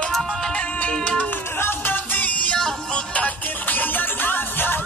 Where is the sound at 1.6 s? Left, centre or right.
Left.